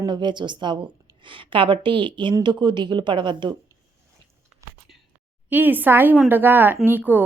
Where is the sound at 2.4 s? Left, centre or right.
Right.